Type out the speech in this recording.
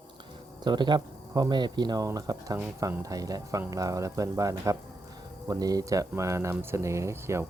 สวัสดีครับพ่อแม่พี่น้องนะครับทั้งฝั่งไทยและฝั่งลาวและเพื่อนบ้านนะครับ วันนี้จะมานำเสนอเกี่ยว